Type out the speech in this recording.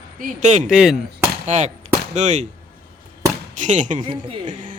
3। 3। 1, 2, 3।